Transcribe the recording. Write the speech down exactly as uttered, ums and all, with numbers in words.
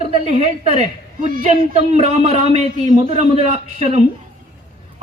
ದಲ್ಲಿ ಹೇಳ್ತಾರೆ, ಕುಜ್ಜಂತಂ ರಾಮ ರಾಮೇತಿ ಮಧುರ ಮಧುರಾಕ್ಷರಂ.